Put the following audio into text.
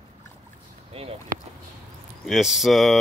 Ain't no Yes.